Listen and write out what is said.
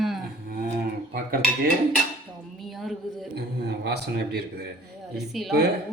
பார்க்கறதுக்கு கம்மியாக இருக்குது. வாசனை எப்படி இருக்குது? அரிசிலாம்.